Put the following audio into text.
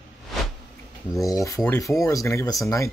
Roll 44 is going to give us a